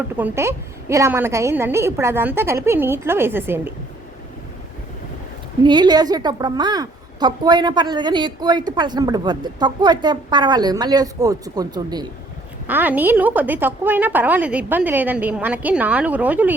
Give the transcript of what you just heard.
కొట్టుకుంటే ఇలా మనకు అయిందండి. ఇప్పుడు అదంతా కలిపి నీటిలో వేసేసేయండి. నీళ్ళు వేసేటప్పుడమ్మా తక్కువైనా పర్లేదు కానీ ఎక్కువ అయితే పలసన పడిపోద్ది. తక్కువ అయితే పర్వాలేదు, మళ్ళీ వేసుకోవచ్చు కొంచెం నీళ్ళు. నీళ్ళు కొద్దిగా తక్కువైనా పర్వాలేదు, ఇబ్బంది లేదండి. మనకి 4 రోజులు.